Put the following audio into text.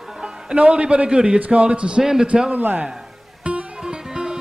An oldie but a goodie. It's called It's a Sin to Tell a Lie.